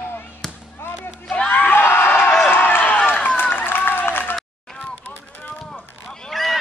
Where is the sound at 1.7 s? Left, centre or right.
Left.